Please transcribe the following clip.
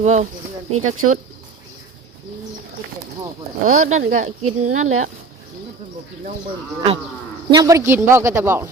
บ่ มีจักชุด เออ นั่นก็กินนั่นแหละ เอ้า ยังบ่ได้กินบ่ ก็จะบอก